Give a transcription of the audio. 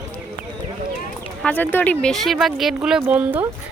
হাজারদুয়ারি বেশিরভাগ গেটগুলো বন্ধ।